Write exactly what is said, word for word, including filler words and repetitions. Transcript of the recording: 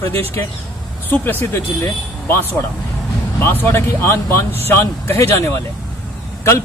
प्रदेश के सुप्रसिद्ध जिले बांसवाड़ा में। बांसवाड़ा की आन बान शान कहे जाने वाले कल।